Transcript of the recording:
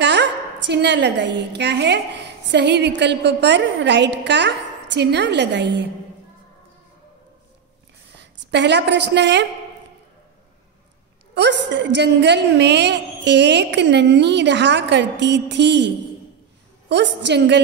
का चिन्ह लगाइए। क्या है? सही विकल्प पर राइट का चिन्ह लगाइए। पहला प्रश्न है, उस जंगल में एक नन्ही रहा करती थी। उस जंगल।